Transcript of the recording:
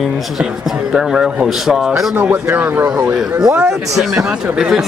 Baron Rojo sauce. I don't know what Baron Rojo is. What? If it's